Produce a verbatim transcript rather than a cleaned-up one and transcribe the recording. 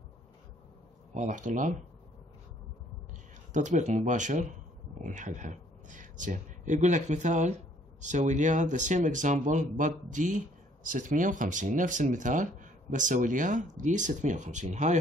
واضح طلاب؟ تطبيق مباشر ونحلها. زين، يقول لك مثال، سوي لي the same example but D ستمية وخمسين، نفس المثال بس سوي لي D ستمية وخمسين. هاي.